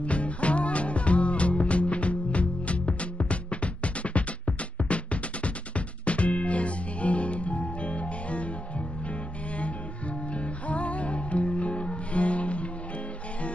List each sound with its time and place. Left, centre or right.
0.0 s music: left
10.3 s music: left